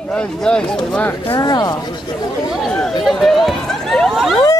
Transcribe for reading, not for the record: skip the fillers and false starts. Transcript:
Guys, relax. Girl.